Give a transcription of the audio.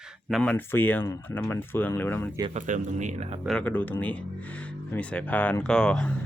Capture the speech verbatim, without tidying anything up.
น้ำมันเฟือง น้ำมันเฟืองหรือน้ำมันเกียร์ก็เติมตรงนี้นะครับ แล้วเราก็ดูตรงนี้ มีสายพานก็